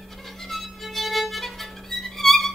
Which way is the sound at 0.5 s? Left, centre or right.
Centre.